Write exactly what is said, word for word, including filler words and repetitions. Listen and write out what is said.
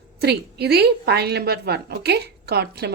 three. ఇది pile number one. Okay, card number.